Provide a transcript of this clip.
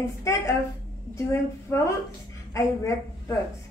Instead of doing phones, I read books.